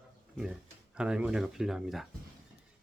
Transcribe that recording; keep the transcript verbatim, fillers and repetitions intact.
네, 하나님 은혜가 필요합니다.